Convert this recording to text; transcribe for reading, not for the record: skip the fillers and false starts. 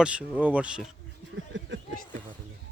ও বর্ষের। বুঝতে পারিনি।